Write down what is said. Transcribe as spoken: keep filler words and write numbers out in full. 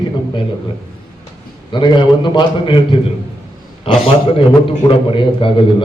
ನಮ್ಮ ಮೇಲೆ ಅಂದ್ರೆ ನನಗೆ ಒಂದು ಮಾತನ್ನು ಹೇಳ್ತಿದ್ರು. ಆ ಮಾತನ್ನು ಯಾವತ್ತೂ ಕೂಡ ಮರೆಯೋಕ್ಕಾಗೋದಿಲ್ಲ.